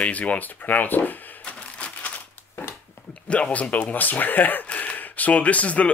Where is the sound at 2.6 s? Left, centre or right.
Left.